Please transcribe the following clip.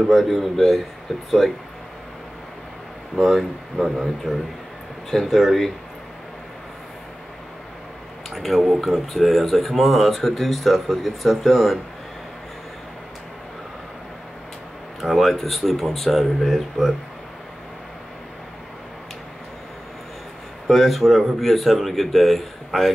Everybody doing today? It's like 9, not 9:30, 10:30. I got woken up today. I was like, come on, let's go do stuff. Let's get stuff done. I like to sleep on Saturdays, but that's whatever. Hope you guys having a good day. I